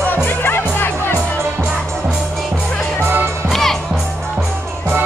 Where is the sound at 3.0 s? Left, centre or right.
Right.